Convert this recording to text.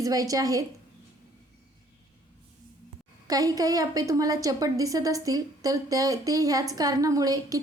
शिजवायचे आहेत. काही काही आप्पे तुम्हाला चपट दिसत असतील तर ते ह्याच कारणामुळे की.